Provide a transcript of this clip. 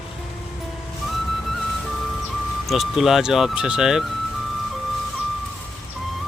વસ્તુ લાજવાબ છે સાહેબ.